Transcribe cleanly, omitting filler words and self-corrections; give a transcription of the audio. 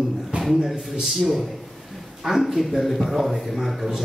Una riflessione anche per le parole che Marco ha usato.